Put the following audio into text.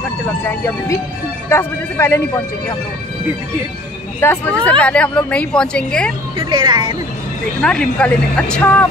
घंटे लग जाएंगे अभी भी। 10 बजे से पहले नहीं पहुंचेंगे हम लोग। 10 बजे से पहले हम लोग नहीं पहुंचेंगे। फिर ले रहा है ना, देखना लिमका लेने। अच्छा।